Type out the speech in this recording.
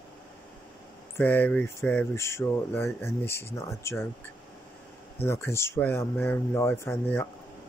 Very, very shortly, and this is not a joke. And I can swear on my own life and the